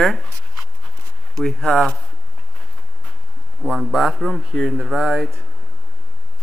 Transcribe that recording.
We have one bathroom here in the right.